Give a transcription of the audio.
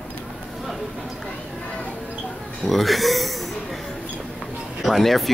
Look. My nephew.